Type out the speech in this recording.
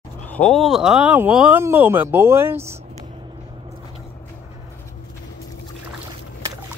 Hold on one moment, boys.